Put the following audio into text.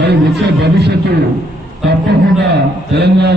మరి వచ్చే భవిష్యత్తు తప్పకుండా తెలంగాణ.